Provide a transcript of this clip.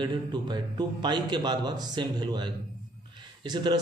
2 पाई, 2 पाई के बाद बाद सेम वैल्यू आएगा। इसी तरह।